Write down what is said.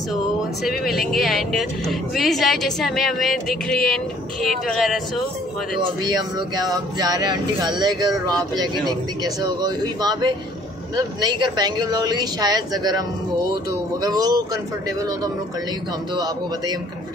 सो उनसे भी मिलेंगे। And village life जैसे हमें हमें दिख रही है, खेत वगैरह, सो बहुत तो अभी हम लोग यहाँ अब जा रहे हैं आंटी खाला घर और वहाँ पे जाके देखते हैं कैसा होगा। वहाँ पे मतलब नहीं कर पाएंगे लोग, लेकिन शायद अगर हम हो तो, अगर वो कंफर्टेबल हो तो हम लोग कर लेंगे। हम तो आपको पता ही हम।